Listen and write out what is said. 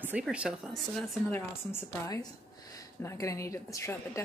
Sleeper sofa, so that's another awesome surprise. Not gonna need it this trip, but